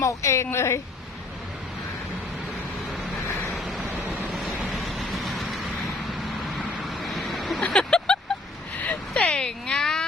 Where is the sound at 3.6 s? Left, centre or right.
Centre.